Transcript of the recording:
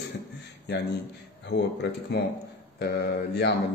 يعني هو pratiquement اللي يعمل.